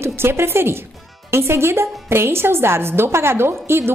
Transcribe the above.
Que preferir. Em seguida, preencha os dados do pagador e do